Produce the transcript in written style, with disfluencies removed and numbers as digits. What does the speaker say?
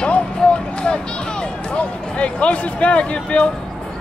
Hey, close his back, infield.